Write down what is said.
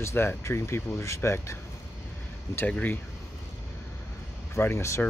Just that, treating people with respect, integrity, providing a service.